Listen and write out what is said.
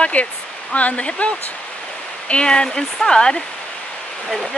Pockets on the hip belt, and inside